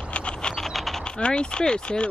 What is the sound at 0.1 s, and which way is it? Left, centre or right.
Mechanisms, left.